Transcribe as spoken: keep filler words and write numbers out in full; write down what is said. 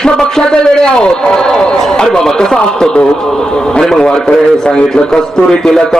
पक्षाचे वेडे आहोत. अरे बाबा, कसा असतो तो? आणि मग वारकऱ्यांनी सांगितलं, कस्तुरी तिलक.